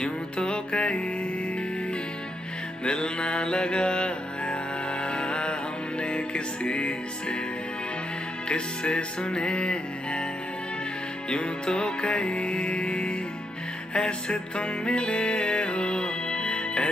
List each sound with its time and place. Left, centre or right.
0.0 s music: left
2.8 s music: left
8.5 s music: left
11.2 s music: left